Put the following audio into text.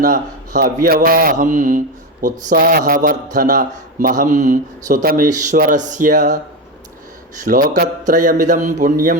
హవ్యవాహం ఉత్సాహవర్ధన మహం సుతమీశ్వరస్య. శ్లోకత్రయమిదం పుణ్యం.